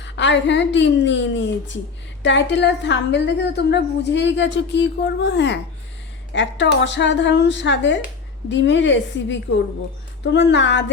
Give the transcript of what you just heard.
আর এখানে ডিম নিয়ে নিয়েছি। টাইটেল আর থাম্বনেল দেখে তো তোমরা বুঝেই গেছো কী করব। হ্যাঁ, একটা অসাধারণ স্বাদের ডিমের রেসিপি করব। তোমরা না।